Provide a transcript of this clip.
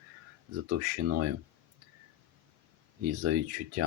за товщиною і за відчуттям.